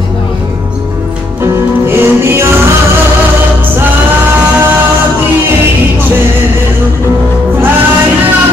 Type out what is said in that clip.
In the arms of the angel, fly.